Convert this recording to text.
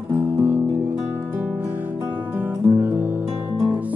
Acqua non avrà più.